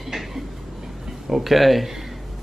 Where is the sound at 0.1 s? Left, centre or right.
Centre.